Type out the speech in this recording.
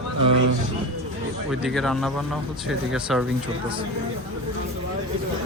ওইদিকে রান্না বান্না হচ্ছে, এদিকে সার্ভিং চলতেছে।